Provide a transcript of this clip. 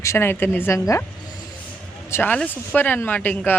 అయితే నిజంగా చాలా సూపర్ అనమాట. ఇంకా.